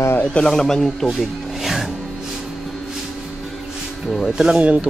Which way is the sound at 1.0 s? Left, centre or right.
Centre.